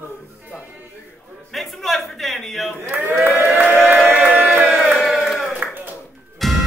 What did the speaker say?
Make some noise for Danny, yo. Yeah!